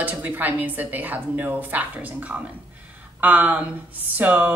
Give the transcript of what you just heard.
Relatively prime means that they have no factors in common. So